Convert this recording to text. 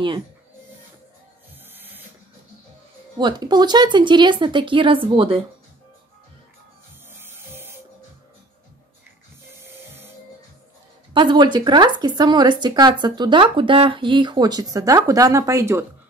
Вот, и получаются интересные такие разводы. Позвольте краске самой растекаться туда, куда ей хочется, да, куда она пойдет.